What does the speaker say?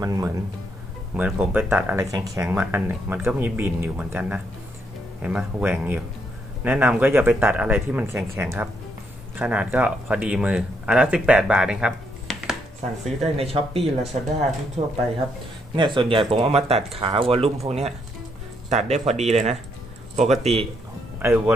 มันเหมือนผมไปตัดอะไรแข็งๆมาอันหนึ่งมันก็มีบิ่นอยู่เหมือนกันนะ เห็นไหมแหว่งอยู่ แนะนำก็อย่าไปตัดอะไรที่มันแข็งๆครับ ขนาดก็พอดีมืออันละ18 บาทเองครับ สั่งซื้อได้ใน Shopee Lazada ทั่วไปครับ เนี่ยส่วนใหญ่ผมเอามาตัดขา volume พวกเนี้ย ตัดได้พอดีเลยนะ ปกติไอ้